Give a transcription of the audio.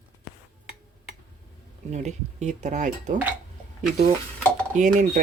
ನೋಡಿ, ಈ ಥರ ಆಯಿತು ಇದು. ಏನೇನು ಡ್ರೈ.